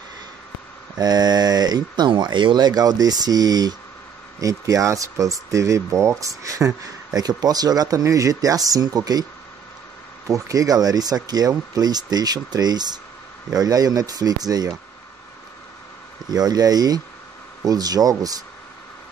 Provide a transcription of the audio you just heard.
Então, é o legal desse, entre aspas, TV Box é que eu posso jogar também o GTA V, ok? Porque, galera, isso aqui é um PlayStation 3. E olha aí o Netflix aí, ó. E olha aí os jogos.